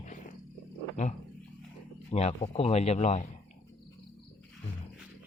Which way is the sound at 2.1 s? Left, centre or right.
Left.